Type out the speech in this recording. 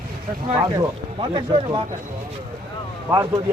1200, 1200.